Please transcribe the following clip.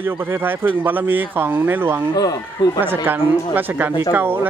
อยู่ประเทศไทยพึ่งบารมีของในหลวง พึ่ง รัชกาลที่ 9